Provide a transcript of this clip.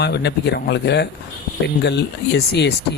விண்ணப்பிக்கிறவங்களுக்கு பெண்கள், SC, ST.